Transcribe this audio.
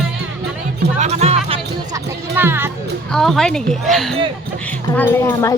অঁ, হয় নেকি? আৰু এয়া আমাৰ।